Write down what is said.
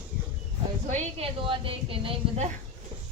હવે જોઈએ કે દોવા દે કે નહીં બધા.